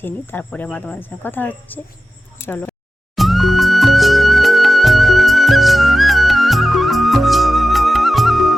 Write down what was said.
নিই, তারপরে আমার তোমাদের সঙ্গে কথা হচ্ছে। চলো।